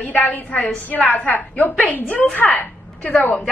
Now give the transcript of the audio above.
意大利菜，有希腊菜，有北京菜。这在我们家。